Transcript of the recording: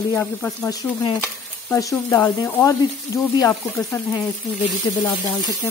आपके पास मशरूम है, मशरूम डाल दें, और भी जो भी आपको पसंद है इसमें वेजिटेबल आप डाल सकते हैं।